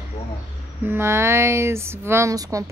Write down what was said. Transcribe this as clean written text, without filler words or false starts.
Mas vamos comprar.